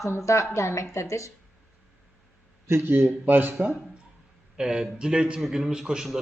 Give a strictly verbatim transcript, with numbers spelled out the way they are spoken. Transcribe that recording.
Aklımıza gelmektedir. Peki başka? E, dil eğitimi günümüz koşullarında.